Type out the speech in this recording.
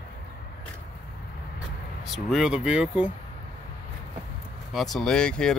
It's the rear of the vehicle. Lots of leg